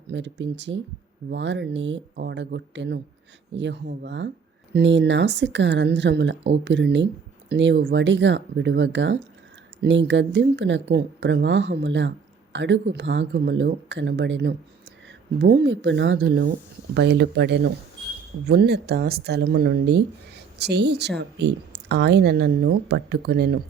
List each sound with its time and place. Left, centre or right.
0.1 s speech: right